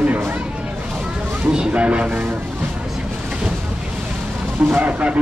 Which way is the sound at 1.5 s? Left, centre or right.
Right.